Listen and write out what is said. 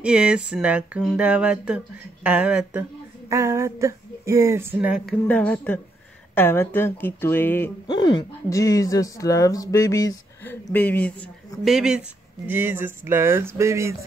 Yesu nakunda abato, abato, abato. Yesu nakunda abato, abato nkitwe. Jesus loves babies, babies, babies. Jesus loves babies.